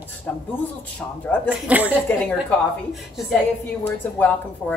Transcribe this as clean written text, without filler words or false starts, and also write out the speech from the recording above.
Bamboozled Chandra, just before she's getting her coffee, to say a few words of welcome for